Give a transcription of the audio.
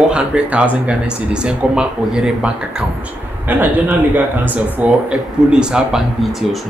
400,000 Ghana cedis nkɔma oyere bank account. Ɛna General Legal Council foɔ ɛpull saa bank details.